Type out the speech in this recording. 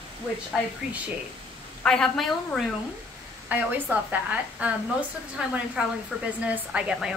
which I appreciate. I have my own room. I always love that. Most of the time when I'm traveling for business, I get my